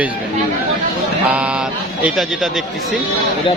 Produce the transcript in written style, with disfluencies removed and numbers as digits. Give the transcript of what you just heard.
বেচবেন। আর এটা যেটা দেখতেছি, এটা।